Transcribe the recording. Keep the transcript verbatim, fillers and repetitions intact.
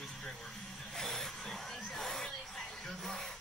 Doing some great work. Yeah, really nice to see. Thanks, y'all. I'm really excited. Good luck.